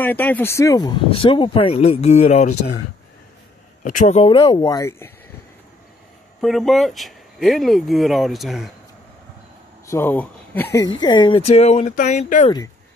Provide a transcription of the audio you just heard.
Same thing for silver. Silver paint look good all the time. A truck over there white, pretty much, it look good all the time. So you can't even tell when the thing dirty.